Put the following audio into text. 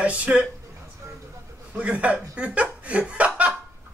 That shit. Look at that.